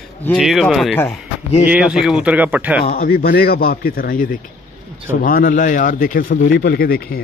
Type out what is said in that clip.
ये इसका पट्ठा है, ये उसी कबूतर का पट्ठा है। हाँ, अभी बनेगा बाप की तरह। ये देखें, सुभान अल्लाह यार, देखें संदूरी पल के देखें।